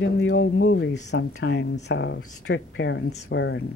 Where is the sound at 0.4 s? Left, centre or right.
Left.